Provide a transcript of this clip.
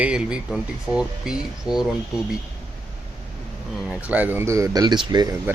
ALV24P412B. ஆக்சுவலாக இது வந்து டல் டிஸ்பிளே.